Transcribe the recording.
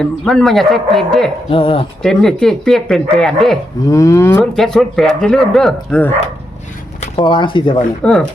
มันอยากใช้ปีดเด้ เออ เออ เต็มนี่ที่ปีดเป็นแปดเด้ 07 08 อย่าลืมเด้อ เออ พ่อวางสิเดี๋ยวบัดนี้ เออ